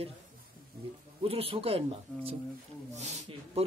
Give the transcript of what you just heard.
उतरु सुका एनमा।